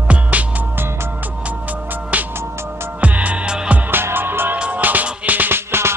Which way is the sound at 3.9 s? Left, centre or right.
Right.